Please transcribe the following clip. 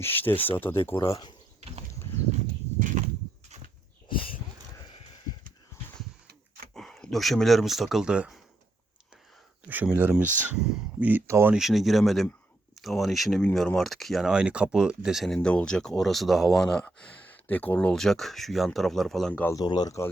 İş tesisata, dekora. Döşemelerimiz takıldı. Döşemelerimiz, bir tavan işine giremedim. Tavan işini bilmiyorum artık. Yani aynı kapı deseninde olacak. Orası da havana dekorlu olacak. Şu yan taraflar falan kaldı. Oralar kaldı.